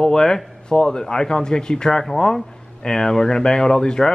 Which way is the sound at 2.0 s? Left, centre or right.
Centre.